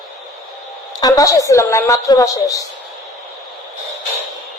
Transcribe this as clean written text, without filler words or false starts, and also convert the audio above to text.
আমি বাসায় ছিলাম না, আমি মাত্র বাসায় আসছি।